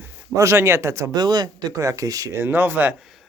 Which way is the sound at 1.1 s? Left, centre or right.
Right.